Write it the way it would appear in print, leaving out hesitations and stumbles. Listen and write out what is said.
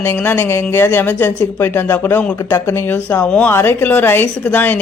நீங்கள் எங்கேயாவது எமர்ஜென்சிக்கு போயிட்டு வந்தால் கூட உங்களுக்கு டக்குன்னு யூஸ் ஆகும். 1/2 கிலோ ரைஸுக்கு தான்.